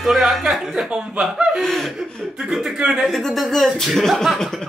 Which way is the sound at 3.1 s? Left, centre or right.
Centre.